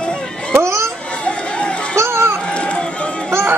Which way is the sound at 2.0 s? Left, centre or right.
Right.